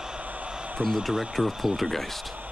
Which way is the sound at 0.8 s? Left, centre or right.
Right.